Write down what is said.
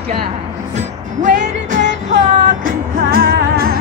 Guys, where do they park and pie?